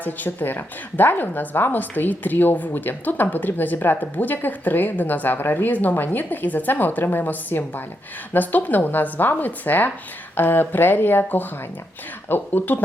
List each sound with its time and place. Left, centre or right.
0.0 s a woman's voice: left